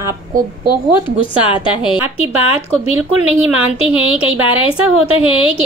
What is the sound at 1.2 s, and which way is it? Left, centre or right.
Speech, left.